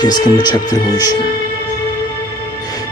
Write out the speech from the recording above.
Keskin bıçaktır bu işin.